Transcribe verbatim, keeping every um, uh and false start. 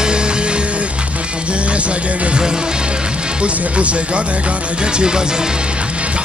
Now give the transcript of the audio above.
Yes, I get me friend. Who say, who say, gonna, gonna get you, buzzing.